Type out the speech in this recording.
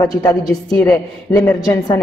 Capacità di gestire l'emergenza.